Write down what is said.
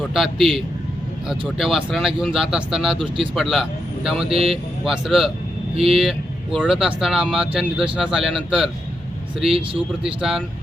छोटा हत्ती छोट्या वासरांना घेऊन जात असताना दृष्टीस पडला. त्यामध्ये वासरं ही ओरडत असताना आम्हाच्या निदर्शनास आल्यानंतर श्री शिवप्रतिष्ठान.